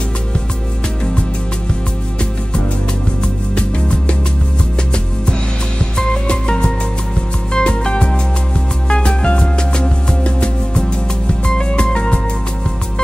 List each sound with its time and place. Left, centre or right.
3.5 s music: left
5.9 s music: left